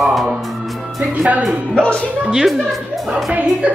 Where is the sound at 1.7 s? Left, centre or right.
Centre.